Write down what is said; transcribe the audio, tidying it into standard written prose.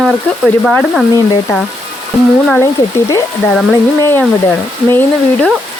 അവർക്ക് ഒരുപാട് നന്ദിയുണ്ട് കേട്ടോ. മൂന്നാളെയും കെട്ടിയിട്ട് ഇതാ നമ്മളിനി മേയാൻ വിടുകയാണ്. മേയുന്ന വീഡിയോ.